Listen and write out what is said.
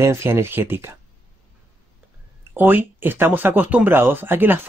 Energética. Hoy estamos acostumbrados a que las